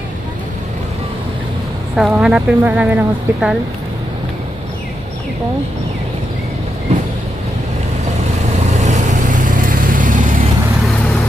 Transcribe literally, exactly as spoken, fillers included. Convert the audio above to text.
So, hanapin muna namin ang hospital. Okay.